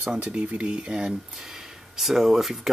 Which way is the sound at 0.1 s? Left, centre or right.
Right.